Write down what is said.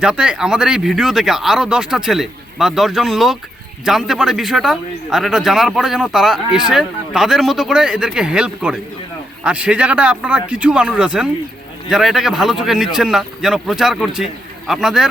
যাতে আমাদের এই ভিডিও দেখে আরও 10টা ছেলে বা 10 জন লোক জানতে পারে বিষয়টা, আর এটা জানার পরে যেন তারা এসে তাদের মতো করে এদেরকে হেল্প করে। আর সেই জায়গাটা আপনারা কিছু মানুষ আছেন যারা এটাকে ভালো চোখে নিচ্ছেন না, যেন প্রচার করছি আপনাদের।